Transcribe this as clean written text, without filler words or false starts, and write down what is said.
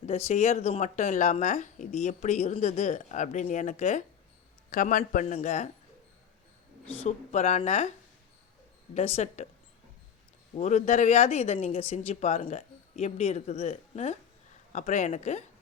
இதை செய்யறது மட்டும் இல்லாமல் இது எப்படி இருந்தது அப்படின்னு எனக்கு கமெண்ட் பண்ணுங்கள். சூப்பரான டெசர்ட். ஒரு தடவையாவது இதை நீங்கள் செஞ்சு பாருங்கள், எப்படி இருக்குதுன்னு அப்புறம் எனக்கு.